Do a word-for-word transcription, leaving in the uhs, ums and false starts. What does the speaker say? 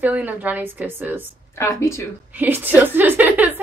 Feeling of Johnny's kisses. Ah, me too. He tilted his